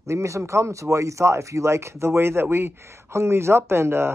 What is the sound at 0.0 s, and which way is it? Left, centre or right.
Speech, right.